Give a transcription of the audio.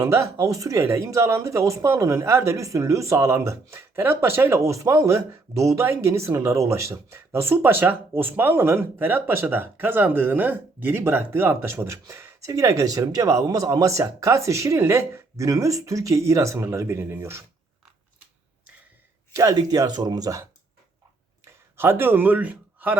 Yılında Avusturya ile imzalandı ve Osmanlı'nın Erdel üstünlüğü sağlandı. Ferhat Paşa ile Osmanlı doğuda en geniş sınırlara ulaştı. Nasuh Paşa Osmanlı'nın Ferhat Paşa'da kazandığını geri bıraktığı antlaşmadır. Sevgili arkadaşlarım, cevabımız Amasya. Kasr-ı Şirin'le günümüz Türkiye-İran sınırları belirleniyor. Geldik diğer sorumuza. Hadümül